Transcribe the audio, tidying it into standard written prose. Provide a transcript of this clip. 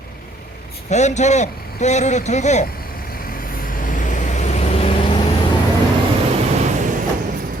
뱀처럼 또아리를 틀고.